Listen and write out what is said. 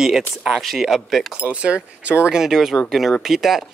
It's actually a bit closer. So what we're going to do is we're going to repeat that.